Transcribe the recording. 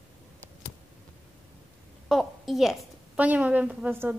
O, jest. Bo nie mogłem po prostu.